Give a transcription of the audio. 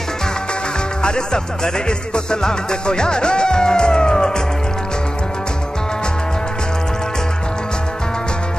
अरे सब करे इसको सलाम देखो यारो।